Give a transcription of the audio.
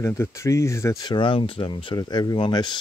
And the trees that surround them, so that everyone has